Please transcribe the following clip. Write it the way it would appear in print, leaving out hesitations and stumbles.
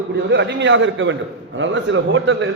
அடிமையாக இருக்க வேண்டும். அதனால சில ஹோட்டல்ல.